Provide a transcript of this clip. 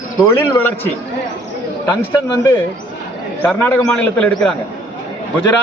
தொழில் வளர்ச்சி. டங்ஸ்டன் வந்து கர்நாடக மாநிலத்தில் எடுக்கிறாங்க, குஜராத்.